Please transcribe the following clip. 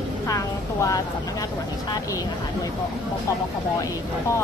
ทางตัวสำนักงานตำรวจแห่งชาติเองนะคะโดยบก.บคบเองก็